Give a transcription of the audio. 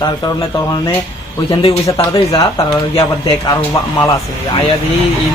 তার কারণে তখন ওইখান থেকে কইছে তাড়াতাড়ি যা, তারা গিয়ে আবার দেখ আরো মাল আছে। আয়া দিয়ে।